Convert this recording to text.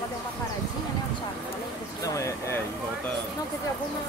Deu uma paradinha, né, Thiago? Não, e volta. Não, teve alguma.